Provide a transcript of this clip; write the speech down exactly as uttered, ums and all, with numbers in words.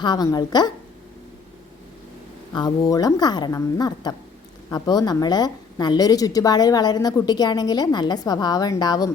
സ്വഭാവങ്ങൾക്ക് ആവോളം കാരണം എന്നർത്ഥം. അപ്പോൾ നമ്മൾ നല്ലൊരു ചുറ്റുപാടിൽ വളരുന്ന കുട്ടിക്കാണെങ്കിൽ നല്ല സ്വഭാവം ഉണ്ടാവും.